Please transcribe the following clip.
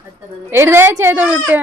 ఎడిదే చేతోడు.